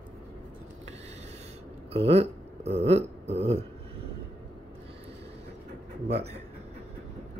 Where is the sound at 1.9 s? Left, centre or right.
Right.